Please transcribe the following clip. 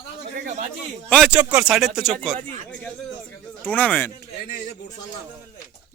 ওই চুপ কর, সাইডের তো চুপ কর। টুর্নামেন্ট।